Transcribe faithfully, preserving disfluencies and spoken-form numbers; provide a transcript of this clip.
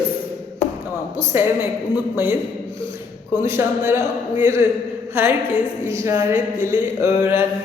Tamam, bu sevmek, unutmayın. Konuşanlara uyarı. Herkes işaret dili öğren.